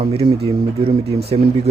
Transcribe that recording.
Amiri mi diyeyim, müdürü mü diyeyim, Sem'in bir